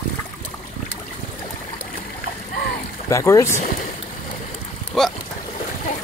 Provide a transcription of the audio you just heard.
Backwards? What?